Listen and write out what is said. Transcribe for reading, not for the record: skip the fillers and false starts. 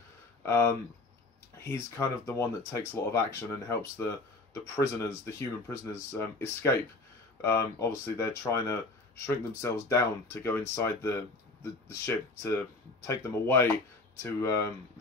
He's kind of the one that takes a lot of action and helps the prisoners, the human prisoners, escape. Obviously, they're trying to shrink themselves down to go inside the ship to take them away to